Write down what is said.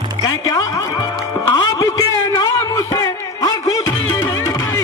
कहें क्या? आपके नाम से हर खुशी मिल गई।